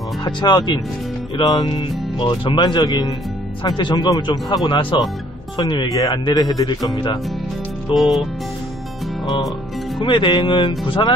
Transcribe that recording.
하체 확인, 이런 뭐 전반적인 상태 점검을 좀 하고 나서 손님에게 안내를 해드릴 겁니다. 또 구매 대행은 부산.